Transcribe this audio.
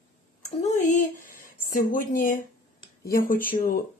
Ну і сьогодні я хочу.